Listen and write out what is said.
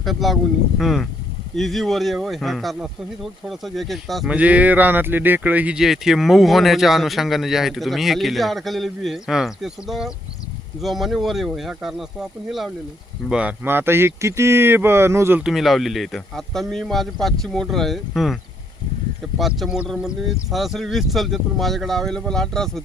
ताकद लागून इझी वर यावं ह्या कारणास्तव हे थोडंसं एक एक तास. म्हणजे रानातले ढेकळं ही जे आहेत हे मऊ होण्याच्या अनुषंगाने जे आहे ते तुम्ही हे त्याच्या खाली जे केले. अडकलेले बी आहे ते सुद्धा जोमाने वर यावं ह्या कारणास्तव आपण हे लावलेले आहे. बर, मग आता हे किती नोजल तुम्ही लावलेले इथं? आता मी माझी 5ची मोटर आहे. त्या 5च्या मोटरमध्ये सरासरी 20 चालते, पण माझ्याकडे अवेलेबल 18च होते.